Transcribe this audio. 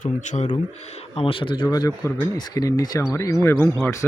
Room, 6 room, আমার সাথে যোগাযোগ করবেন। স্ক্রিনের নিচে আমার ইমো এবং হোয়াটসঅ্যাপ।